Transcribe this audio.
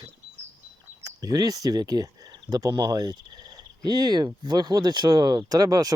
Юристів, які допомагають. І виходить, що треба, щоб.